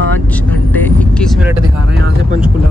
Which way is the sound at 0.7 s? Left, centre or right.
Centre.